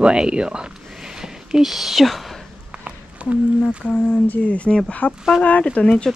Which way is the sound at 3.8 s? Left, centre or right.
Left.